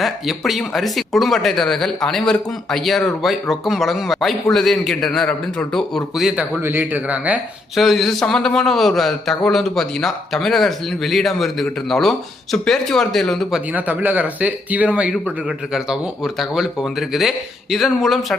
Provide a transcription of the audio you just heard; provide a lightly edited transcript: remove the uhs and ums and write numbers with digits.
எப்படியும் அரிசி குடும்ப அட்டைதாரர்கள் அனைவருக்கும் 5000 ரூபாய் ரொக்கம் வழங்கும் வாய்ப்புள்ளது என்கின்றனர் அப்படின்னு சொல்லிட்டு ஒரு புதிய தகவல் வெளியிட்டிருக்கிறாங்க. ஸோ இது சம்பந்தமான ஒரு தகவல் வந்து பார்த்தீங்கன்னா தமிழக அரசில் வெளியிடாமல் இருந்துகிட்டு இருந்தாலும், ஸோ பேச்சுவார்த்தையில் வந்து பார்த்தீங்கன்னா தமிழக அரசு தீவிரமாக ஈடுபட்டுக்கிட்டு இருக்கிறதாகவும் ஒரு தகவல் இப்போ வந்திருக்குது. இதன் மூலம்.